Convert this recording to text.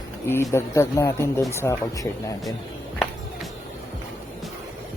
Idagdag natin doon sa orchard natin.